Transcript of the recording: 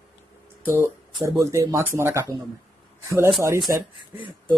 तो सर बोलते मार्क्स तुम्हारा काटूंगा मैं। बोला सॉरी सर। तो।